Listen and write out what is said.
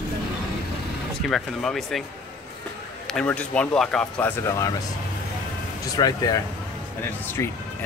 Just came back from the mummies thing, and we're just one block off Plaza de Armas, just right there, and there's a street.